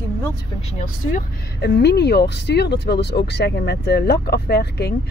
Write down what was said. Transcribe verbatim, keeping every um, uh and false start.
Multifunctioneel stuur. Een minior stuur, dat wil dus ook zeggen met de lakafwerking.